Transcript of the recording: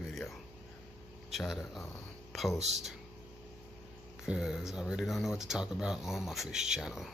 Video. Try to post, because I really don't know what to talk about on my fish channel.